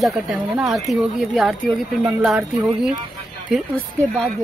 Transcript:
पूजा का टाइम होगा ना, आरती होगी, अभी आरती होगी, फिर मंगला आरती होगी, फिर उसके बाद।